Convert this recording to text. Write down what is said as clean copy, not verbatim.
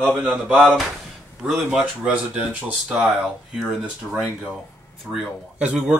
Oven on the bottom, really much residential style here in this Durango 301. As we work